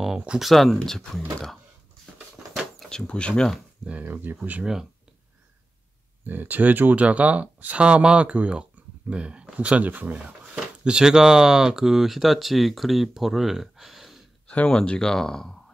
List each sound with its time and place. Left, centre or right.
0.4 s speech: centre
2.4 s a sound: right
3.1 s speech: centre
4.0 s speech: right
4.4 s speech: right
6.2 s speech: right
10.1 s speech: centre
14.7 s speech: centre